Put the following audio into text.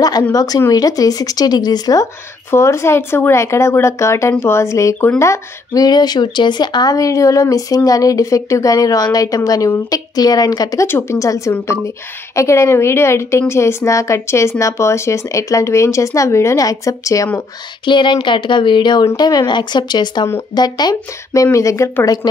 Unboxing video 360 డిగ్రీస్లో 4 sides కూడా ఎక్కడ కూడా కర్టన్ పాజ్ లేకుండా వీడియో షూట్ చేసి ఆ వీడియోలో మిస్సింగ్ కానీ డిఫెక్టివ్ కానీ రాంగ్ ఐటమ్ కానీ ఉంటే క్లియర్ అండ్ కట్గా చూపించాల్సి ఉంటుంది. ఎక్కడైనా వీడియో ఎడిటింగ్ చేసినా, కట్ చేసినా, పాజ్ చేసినా, ఎట్లాంటివి ఏం చేసినా ఆ వీడియోని యాక్సెప్ట్ చేయము. క్లియర్ అండ్ కట్గా వీడియో ఉంటే మేము యాక్సెప్ట్ చేస్తాము. That time మేము మీ దగ్గర ప్రొడక్ట్.